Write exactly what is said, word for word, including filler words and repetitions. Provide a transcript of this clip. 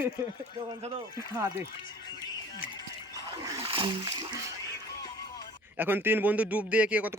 এখন তিন বন্ধু ডুব দিয়ে কে কত।